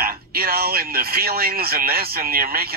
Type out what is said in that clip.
You know, and the feelings and this, and you're making.